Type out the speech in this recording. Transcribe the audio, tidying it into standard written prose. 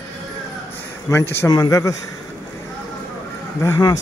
منچ سمندر ده۔ دا ہاں۔